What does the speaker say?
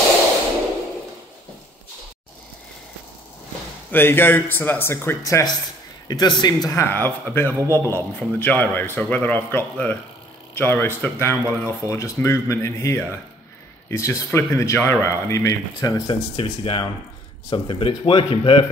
There you go, so that's a quick test. It does seem to have a bit of a wobble on from the gyro, so whether I've got the gyro stuck down well enough or just movement in here is just flipping the gyro out. I need maybe to turn the sensitivity down something, but it's working perfect.